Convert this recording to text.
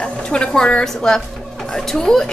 2 1/4 left, 2.